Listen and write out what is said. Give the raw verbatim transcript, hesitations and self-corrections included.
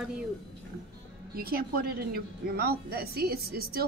How do you... You can't put it in your, your mouth. That see, it's, it's still.